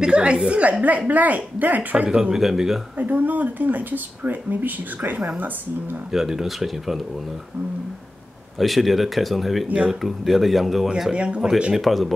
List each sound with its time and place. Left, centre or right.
0.0 s speech: centre
2.3 s speech: centre
3.0 s speech: right
5.1 s speech: centre
6.1 s speech: centre
8.5 s speech: centre
11.1 s speech: right
11.8 s speech: centre